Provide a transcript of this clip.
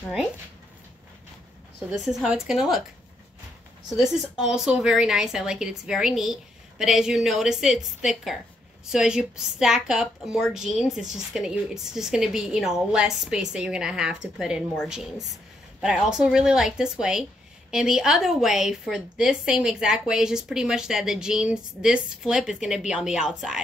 All right. So this is how it's going to look. So this is also very nice. I like it. It's very neat. But as you notice, it's thicker. So as you stack up more jeans, it's just gonna be, you know, less space that you're gonna have to put in more jeans. But I also really like this way. And the other way for this same exact way is just pretty much that the jeans, this flip is gonna be on the outside.